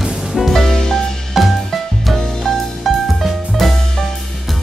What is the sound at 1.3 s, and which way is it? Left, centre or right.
Music, centre.